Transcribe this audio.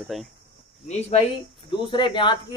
बताएं। नीश भाई, दूसरे ब्यांत की।